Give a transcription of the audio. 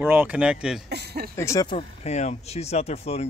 We're all connected, except for Pam. She's out there floating.